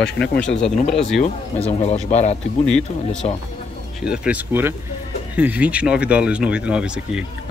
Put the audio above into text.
Acho que não é comercializado no Brasil, mas é um relógio barato e bonito. Olha só, cheio da frescura. 29 dólares e 99 esse aqui.